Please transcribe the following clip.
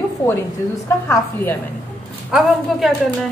4 inches, उसका half लिया मैंने। अब हमको क्या करना